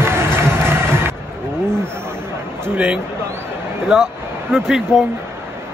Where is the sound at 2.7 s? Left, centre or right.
Centre.